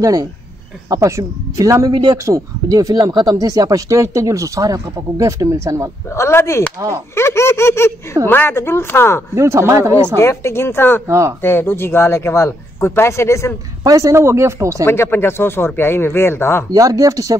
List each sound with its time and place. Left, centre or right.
0.0 s speech: right
6.0 s speech: left
9.3 s speech: right
10.1 s speech: left
11.1 s speech: right
11.4 s speech: left
13.8 s speech: right
14.9 s speech: left
16.7 s speech: right